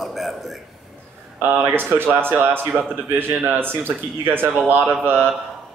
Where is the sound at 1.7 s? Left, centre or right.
Right.